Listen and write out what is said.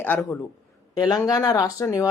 అర్హులు. తెలంగాణ రాష్ట్ర.